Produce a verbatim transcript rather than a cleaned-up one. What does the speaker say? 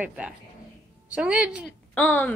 Right back. So I'm gonna um.